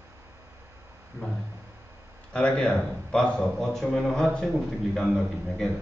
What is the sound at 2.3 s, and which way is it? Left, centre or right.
A man's voice, centre.